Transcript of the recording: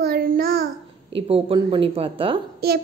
இப்போ ஓப்பன் பண்ணி பார்த்தா.